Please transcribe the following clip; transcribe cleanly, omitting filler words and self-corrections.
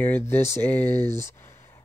This is